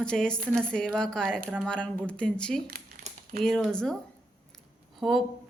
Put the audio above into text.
చేస్తున్న సేవా కార్యక్రమాలను గుర్తించి ఈరోజు హోప్.